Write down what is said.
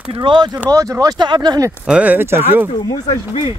الروج الروج الروج تعبنا إحنا. إيه شوف. موسى إيش بيه؟